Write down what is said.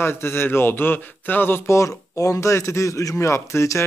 Teselli oldu. Trabzonspor onda istediği hücumu yaptı.